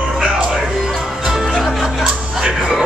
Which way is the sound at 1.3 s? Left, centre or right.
Centre.